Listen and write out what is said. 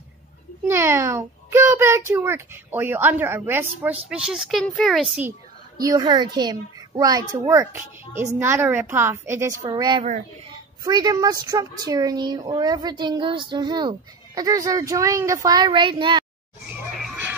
Now, go back to work, or you're under arrest for suspicious conspiracy. You heard him. Right to work is not a ripoff, it is forever. Freedom must trump tyranny, or everything goes to hell. Others are joining the fight right now.